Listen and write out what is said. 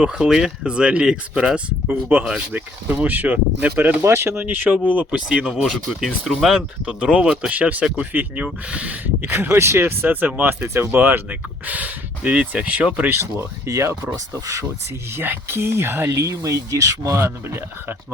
Чохли з AliExpress в багажник, тому що не передбачено нічого було, постійно вожу тут інструмент, то дрова, то ще всяку фігню. І, коротше, все це маститься в багажнику. Дивіться, що прийшло. Я просто в шоці. Який галімий дішман, бляха.